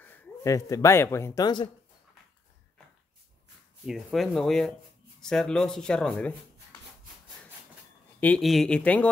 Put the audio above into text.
Vaya, pues entonces. Y después me voy a hacer los chicharrones, ¿ves? Y tengo.